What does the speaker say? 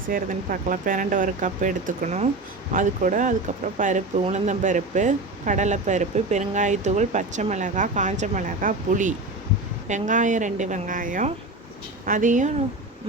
செய்கிறதுன்னு பார்க்கலாம். பிரண்டை ஒரு கப் எடுத்துக்கணும். அது கூட அதுக்கப்புறம் பருப்பு, உளுந்தம்பருப்பு, கடலைப்பருப்பு, பெருங்காயத்தூள், பச்சை மிளகாய், காஞ்ச மிளகாய், புளி, வெங்காயம் 2 வெங்காயம், அதையும்.